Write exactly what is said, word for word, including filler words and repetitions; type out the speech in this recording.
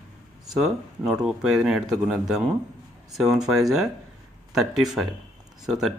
So నూట ముప్పై ఐదుని ఏడుతో గుణిద్దాము. సెవెన్ ఫైవ్ జా thirty five. So thirty.